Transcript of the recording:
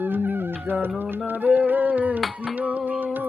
তুমি জানো না রে প্রিয়।